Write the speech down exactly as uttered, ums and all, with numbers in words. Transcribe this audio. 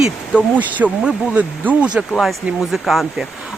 Тому що ми були дуже класні музиканти.